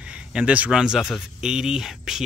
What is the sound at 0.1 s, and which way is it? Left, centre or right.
A man's voice, centre.